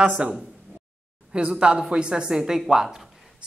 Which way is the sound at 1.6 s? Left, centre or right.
Right.